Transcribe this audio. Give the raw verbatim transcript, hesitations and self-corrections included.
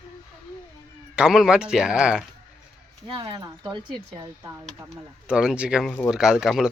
கம்மல் மாத்திட்டியா? ஏன் வேணாம், தொலைச்சிடுச்சு அது தான் அது கம்மலை. தொலைஞ்சிக்காம ஒரு காது கம்மலை.